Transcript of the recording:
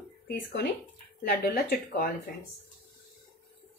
తీసుకొని లడ్డూల్లో చుట్టుకోవాలి ఫ్రెండ్స్.